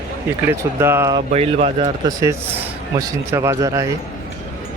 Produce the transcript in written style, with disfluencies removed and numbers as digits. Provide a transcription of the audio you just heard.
इकडे सुद्धा बैल बाजार तसेच म्हशींचा बाजार आहे.